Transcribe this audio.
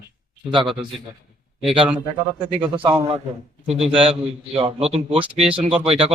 সোজা কথা যেটা। এই কারণে বেকারত্বের দিকে তো চাওয়ান লাগবে। শুধু যে নতুন পোস্ট ক্রিয়েশন করবো এটা।